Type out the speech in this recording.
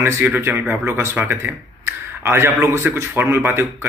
इस YouTube channel पे आप लोगों का स्वागत है। आज आप लोगों से कुछ फॉर्मल बातें।